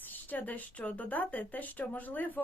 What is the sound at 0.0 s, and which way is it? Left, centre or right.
Speech, left.